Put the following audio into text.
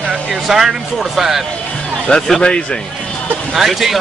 Is iron and fortified. That's amazing.